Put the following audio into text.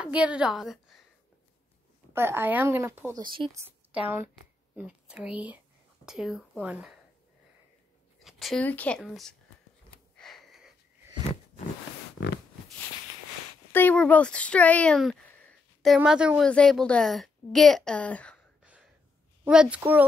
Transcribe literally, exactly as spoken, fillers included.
Get a dog. But I am gonna pull the sheets down in three, two, one. Two kittens. They were both stray, and their mother was able to get a red squirrel.